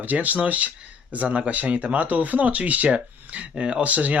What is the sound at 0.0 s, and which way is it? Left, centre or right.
Speech, right.